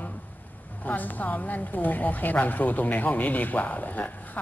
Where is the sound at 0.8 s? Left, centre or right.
Left.